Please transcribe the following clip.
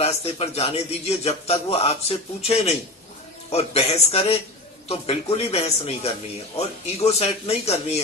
रास्ते पर जाने दीजिए जब तक वो आपसे पूछे नहीं। और बहस करे तो बिल्कुल ही बहस नहीं करनी है और ईगो सेट नहीं करनी है।